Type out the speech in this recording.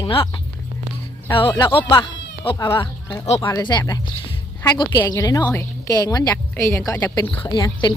เนาะ เราอบบ่อบเอาบ่เอออบเอาเลยแซ่บเลย ให้กูแกงอยู่ในเนาะเฮ้ยแกงมันอยากเอ้ยหยังก็อยากเป็นหยังเป็น